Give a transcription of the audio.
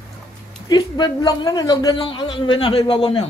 Cheese bread lang na nilagyan ng ano ba nasa ibabaw niya.